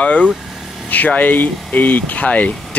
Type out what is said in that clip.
O-J-E-K.